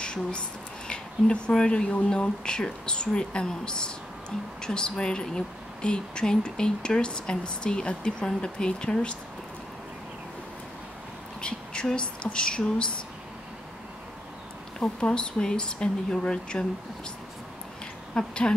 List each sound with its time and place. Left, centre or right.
0.0 s a sound: centre
0.8 s speech: centre
11.4 s speech: centre
14.8 s speech: left
18.1 s speech: centre